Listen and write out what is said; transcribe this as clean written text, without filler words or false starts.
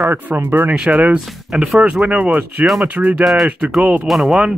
Art from Burning Shadows. And the first winner was Geometry Dash the Gold 101.